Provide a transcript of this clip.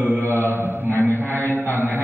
Từ ngày 12 ngày.